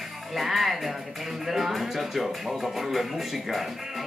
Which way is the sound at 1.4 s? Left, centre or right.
Centre.